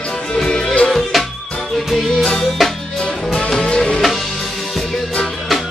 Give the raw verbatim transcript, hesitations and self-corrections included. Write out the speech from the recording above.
Says,